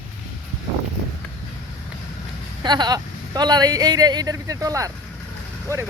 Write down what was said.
টলার, এইটার ভিতরে টলার। ওরে।